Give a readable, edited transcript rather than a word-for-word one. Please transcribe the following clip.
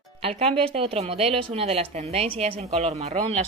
Al cambio, este otro modelo es una de las tendencias en color marrón, las